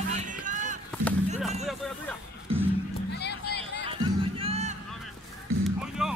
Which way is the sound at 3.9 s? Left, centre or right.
Centre.